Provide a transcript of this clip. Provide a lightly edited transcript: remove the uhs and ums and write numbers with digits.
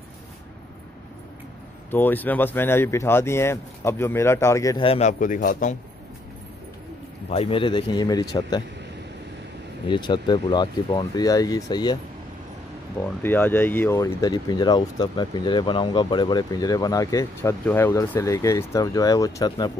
तो इसमें बस मैंने अभी बिठा दिए हैं। अब जो मेरा टारगेट है मैं आपको दिखाता हूँ भाई मेरे। देखें ये मेरी छत है, ये छत पे ब्लॉक की बाउंड्री आएगी, सही है, बाउंड्री आ जाएगी। और इधर ही पिंजरा, उस तरफ मैं पिंजरे बनाऊंगा, बड़े-बड़े पिंजरे बना के छत जो है उधर से लेके इस तरफ जो है वो छत मैं पूरी।